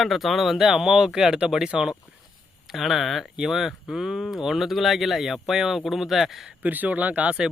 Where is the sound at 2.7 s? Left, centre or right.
Centre.